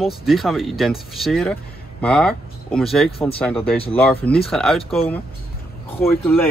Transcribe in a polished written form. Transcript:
Die gaan we identificeren. Maar om er zeker van te zijn dat deze larven niet gaan uitkomen, gooi ik hem leeg.